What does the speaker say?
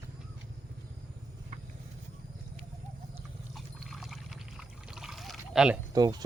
હાલે તું.